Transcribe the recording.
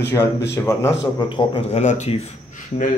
Ist hier halt ein bisschen was nass, aber trocknet relativ schnell.